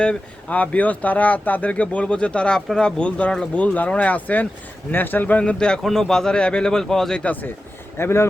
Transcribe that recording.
বিয়স তাদেরকে বলবো যে তারা আপনারা ভুল ধারণায় আছেন। ন্যাশনাল ব্র্যান্ড কিন্তু এখনও বাজারে অ্যাভেলেবল পাওয়া যাইতেছে, অ্যাভেলেবল।